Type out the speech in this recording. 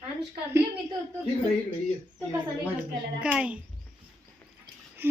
अनुष्का, दे मी तू तू इकडे इकडे ये. तू कसा मेकअप केला? काय?